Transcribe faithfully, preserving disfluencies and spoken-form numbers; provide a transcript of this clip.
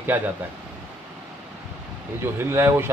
क्या जाता है। ये जो हिल रहा है वो।